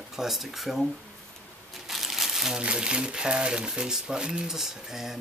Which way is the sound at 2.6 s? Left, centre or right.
Centre.